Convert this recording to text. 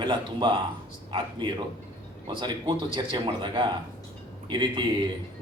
ಎಲ್ಲ ತುಂಬ ಆತ್ಮೀಯರು. ಒಂದ್ಸಾರಿ ಕೂತು ಚರ್ಚೆ ಮಾಡಿದಾಗ ಈ ರೀತಿ.